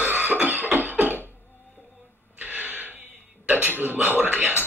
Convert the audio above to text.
Da çi glirdima ho raka.